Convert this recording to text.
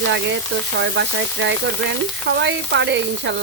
লাগে। তো সবাই বাসায় ট্রাই করবেন, সবাই পারে ইনশাল্লাহ।